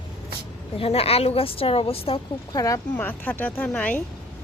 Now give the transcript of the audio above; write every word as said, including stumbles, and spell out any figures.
এখানে আলু গাছটার অবস্থাও খুব খারাপ, মাথা টাথা নাই।